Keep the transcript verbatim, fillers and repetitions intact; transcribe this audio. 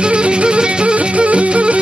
(no speech)